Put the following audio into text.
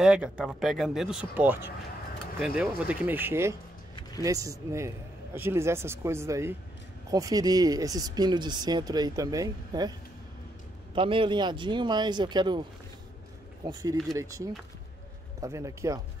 Pega, tava pegando dentro do suporte, entendeu? Eu vou ter que mexer nesses, né, agilizar essas coisas aí, conferir esses pinos de centro aí também, né? Tá meio alinhadinho, mas eu quero conferir direitinho. Tá vendo aqui, ó?